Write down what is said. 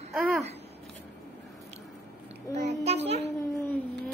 Ah. Pedas ya.